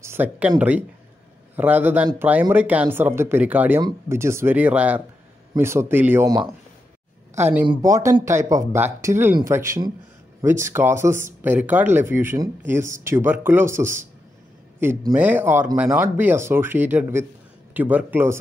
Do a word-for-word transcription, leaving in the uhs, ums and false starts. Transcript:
Secondary rather than primary cancer of the pericardium, which is very rare, mesothelioma. An important type of bacterial infection which causes pericardial effusion is tuberculosis. It may or may not be associated with tuberculosis.